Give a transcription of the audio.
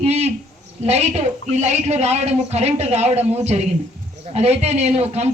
ఈ లైట్లు రావడము, కరెంటు రావడము జరిగింది. అదైతే నేను.